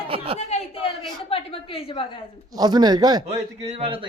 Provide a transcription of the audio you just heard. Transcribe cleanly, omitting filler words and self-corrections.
तिथनं काय इथे यायला का? इथं पाठीमाग केळीची बाग आहे अजून. अजून आहे काय? होय, ती केळी बागच.